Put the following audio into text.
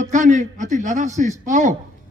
ཁན་ནི་ང་ཏི་ལ་དྭགས་སི་དཔའ་བོ།